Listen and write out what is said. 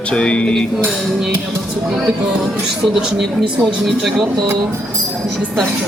Raczej Tak jak my nie jada cukru, tylko oprócz słodyczy nie słodzi niczego, to już wystarczy.